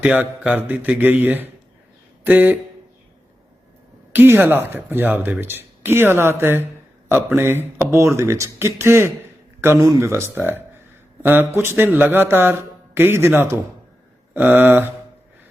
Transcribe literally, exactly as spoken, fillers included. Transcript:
ہتیا کر دتی گئی ہے۔ تے کی حالات ہے پنجاب دے وچ، کی حالات ہے اپنے ابوہر دے وچ، کتھے قانون ووستھا ہے؟ کجھ دن لگاتار کئی دناں توں ا،